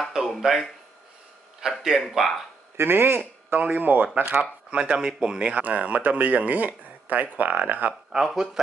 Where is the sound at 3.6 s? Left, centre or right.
Right.